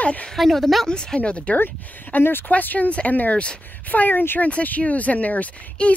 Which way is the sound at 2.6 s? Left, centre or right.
Left.